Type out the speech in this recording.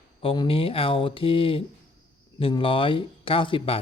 องค์นี้เอาที่190 บาท